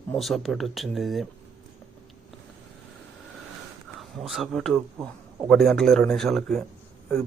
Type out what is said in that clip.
మూసాపేట వచ్చింది. ఇది మూసాపేట 1 గంటల 20 నిమిషాలకి. ఇది.